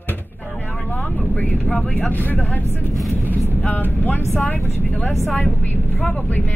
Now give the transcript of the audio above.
About an hour long. We'll be probably up through the Hudson. One side, which would be the left side, will be probably.